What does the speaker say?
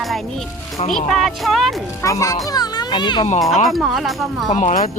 อะไรนี่ ปลาหมอ นี่ปลาช่อน ปลาหมอ อันนี้ปลาหมอ เอาปลาหมอเหรอปลาหมอ ปลาหมอแล้ว